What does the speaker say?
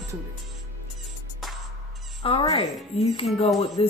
All right, you can go with this.